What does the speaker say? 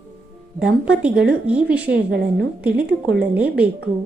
ದಂಪತಿಗಳು ಈ ವಿಷಯಗಳನ್ನು ತಿಳಿದುಕೊಳ್ಳಲೇಬೇಕು.